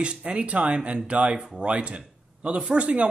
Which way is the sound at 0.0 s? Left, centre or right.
Right.